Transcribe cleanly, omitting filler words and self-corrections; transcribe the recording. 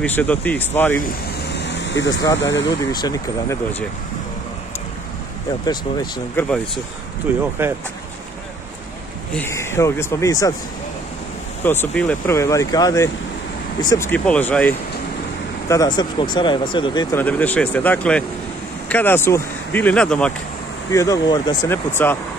Više do tih stvari i do stradanja ljudi više nikada ne dođe. Evo, prešli smo već na Grbavicu, tu je OHR. I evo gdje smo mi sad, to su bile prve barikade i srpski položaj tada srpskog Sarajeva sve do Daytona 96. Dakle, kada su bili nadomak, bio je dogovor da se ne puca.